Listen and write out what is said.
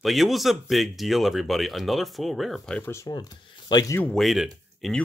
Like, it was a big deal, everybody. Another full rare, Piper Swarm. Like, you waited and you